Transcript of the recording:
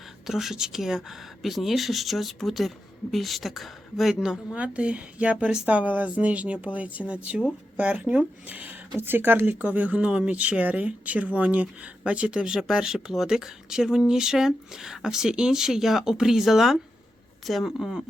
Трошечки пізніше щось буде більш так видно. Томати я переставила з нижньої полиці на цю верхню. Оці карлікові гномі чері червоні. Бачите, вже перший плодик червоніше, а всі інші я обрізала. Це